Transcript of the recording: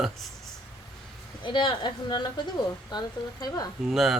এটা এখন রান্না করে দেবো, তাহলে তোমরা খাইবা? না।